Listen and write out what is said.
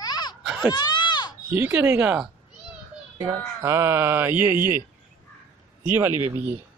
अच्छा, ये करेगा। हाँ, ये वाली बेबी, ये।